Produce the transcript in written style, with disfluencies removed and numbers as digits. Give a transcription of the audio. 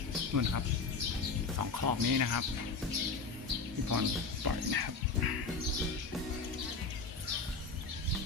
นู่นครับ สองคอกนี้นะครับ พี่พรปล่อยนะครับ